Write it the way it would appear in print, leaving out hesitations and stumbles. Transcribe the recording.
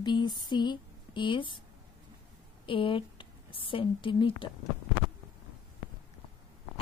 BC is 8 centimeter.